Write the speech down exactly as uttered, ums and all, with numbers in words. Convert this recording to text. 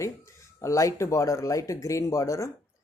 Light border, light green border.